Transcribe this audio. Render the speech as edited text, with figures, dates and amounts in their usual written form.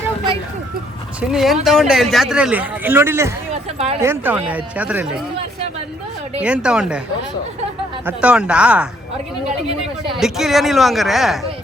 ಚಿನ್ನಿ, ಏನ್ ತಗೊಂಡೆ ಇಲ್ಲಿ ಜಾತ್ರೆಯಲ್ಲಿ? ಇಲ್ಲಿ ನೋಡಿಲ್ಲ, ಏನ್ ತಗೊಂಡೆ ಜಾತ್ರೆಯಲ್ಲಿ? ಏನ್ ತಗೊಂಡೆ? ಅದ್ ತಗೊಂಡಾ? ಡಿಕ್ಕಿಲಿ ಏನಿಲ್ವಾ ಹಂಗಾರೆ?